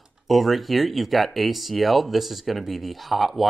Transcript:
Over here, you've got ACL. This is going to be the hot